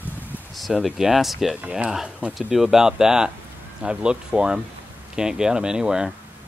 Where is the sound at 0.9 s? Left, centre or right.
Centre.